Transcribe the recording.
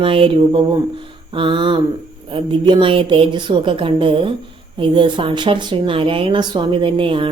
രൂപവും ആ ദിവ്യമായ തേജസ്സും ഒക്കെ കണ്ട് ഇത് സാക്ഷാൽ ശ്രീ നാരായണ സ്വാമി തന്നെയാണ്.